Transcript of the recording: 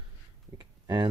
And